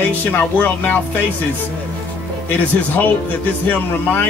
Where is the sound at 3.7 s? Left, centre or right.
Left.